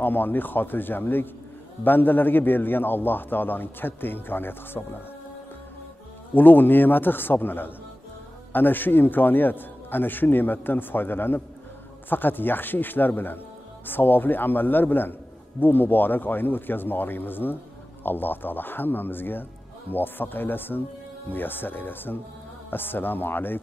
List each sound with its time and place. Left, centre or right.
0.0 s a man's voice: left
6.3 s a man's voice: left